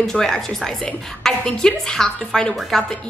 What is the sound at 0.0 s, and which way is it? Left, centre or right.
A woman's voice, centre.